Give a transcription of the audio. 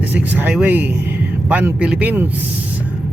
6 Highway, Pan Philippines.